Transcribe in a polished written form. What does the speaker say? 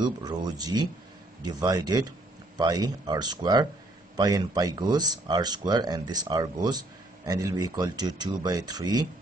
Rho g divided pi r square. Pi and pi goes, r square and this r goes, and it will be equal to 2 by 3.